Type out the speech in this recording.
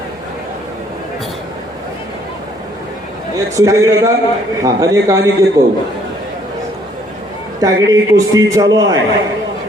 एक सुजय दादा आणि एक अनिकेत भाऊ. तगडी कुस्ती चालू आहे.